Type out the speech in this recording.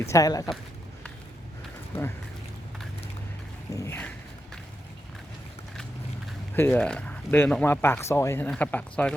ใช่แล้วครับ นี่ เพื่อเดินออกมาปากซอยนะครับ ปากซอยก็